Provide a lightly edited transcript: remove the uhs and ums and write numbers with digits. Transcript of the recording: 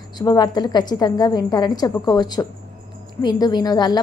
శుభవార్తలు ఖచ్చితంగా వింటారని చెప్పుకోవచ్చు. విందు వినోదాల్లో.